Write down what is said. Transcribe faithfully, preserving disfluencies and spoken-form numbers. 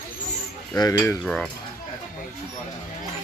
That is raw.